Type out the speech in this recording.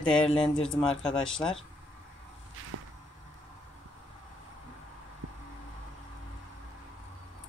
Değerlendirdim arkadaşlar.